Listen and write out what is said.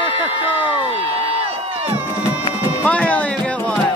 Let's go! Finally you get one.